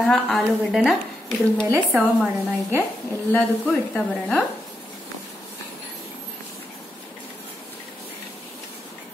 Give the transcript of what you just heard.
ಆಲೂಗಡ್ಡೆನ ಇದ್ರ ಮೇಲೆ ಸರ್ವ್ ಮಾಡೋಣ. ಹೀಗೆ ಎಲ್ಲದಕ್ಕೂ ಇಡ್ತಾ ಬರೋಣ.